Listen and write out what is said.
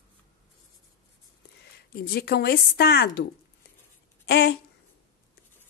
Indicam estado. É.